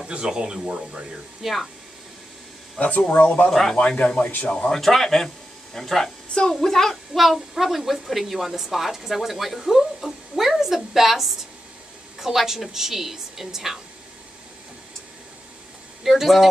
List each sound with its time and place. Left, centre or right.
0.4 s speech: right
1.4 s speech: centre
2.8 s speech: left
3.4 s a man's voice: centre
3.8 s speech: left
4.2 s speech: left
4.6 s a man's voice: centre
7.2 s a woman's voice: centre
16.0 s speech: centre